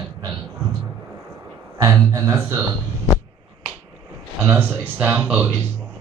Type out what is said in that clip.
And another example is